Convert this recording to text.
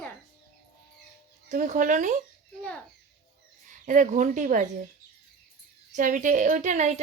তুমি খোলোনি? না। এটা ঘন্টি বাজে। চাবিটা ওইটা না, এটা।